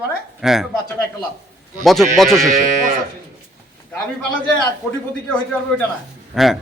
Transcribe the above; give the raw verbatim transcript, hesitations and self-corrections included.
পারে। হ্যাঁ। বাচ্চাটা একটা লাভ। বছর বছর শেষে। বছর শেষে। গাভী পালা যে এক কোটিপতি কেউ হইতে পারবে ওইটা না। হ্যাঁ।